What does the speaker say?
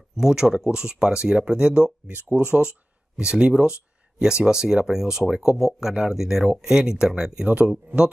Muchos recursos para seguir aprendiendo, mis cursos, mis libros, y así vas a seguir aprendiendo sobre cómo ganar dinero en Internet. Y no te